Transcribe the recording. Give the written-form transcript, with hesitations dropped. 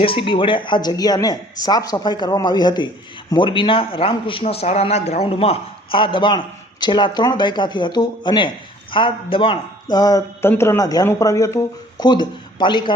JCB વડે આ જગ્યાને સાફ સફાઈ કરવામાં આવી હતી. મોરબીના રામકૃષ્ણ શાળાના ગ્રાઉન્ડમાં આ દબાણ છેલ્લા 3 દાયકાથી હતું અને આ દબાણ તંત્રના ધ્યાન ઉપર આવ્યું હતું. ખુદ પાલિકા.